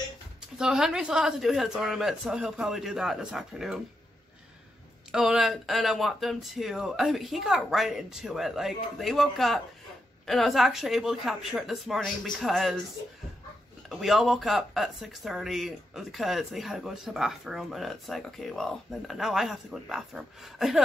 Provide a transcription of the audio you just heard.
So Henry still has to do his ornament, so he'll probably do that this afternoon. Oh, and I want them to, I mean, he got right into it. Like, they woke up, and I was actually able to capture it this morning because we all woke up at 6:30 because they had to go to the bathroom, and it's like, okay, well, then now I have to go to the bathroom.